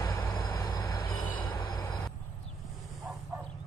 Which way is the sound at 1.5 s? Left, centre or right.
Centre.